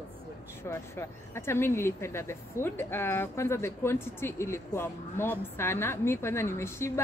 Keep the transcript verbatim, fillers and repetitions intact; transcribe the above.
Food. Sure, sure. Hata mi nilipenda the food. Uh, kwanza the quantity ilikuwa mob sana. Mi kwanza nimeshiba.